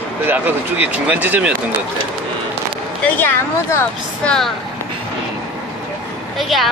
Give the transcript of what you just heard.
그래서 아까 그쪽이 중간 지점이었던 것 같아. 여기 아무도 없어. 여기.